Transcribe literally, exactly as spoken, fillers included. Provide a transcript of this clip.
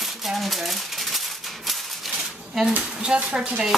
Down good. And just for today's